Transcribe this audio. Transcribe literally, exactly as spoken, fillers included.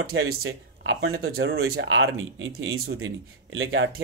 અઠ્યાવીસ છે. આપણને તો જરૂર હોય છે આરની, અહીંથી અહીં સુધીની, એટલે કે.